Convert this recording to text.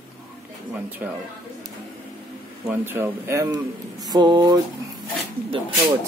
112 M for the power.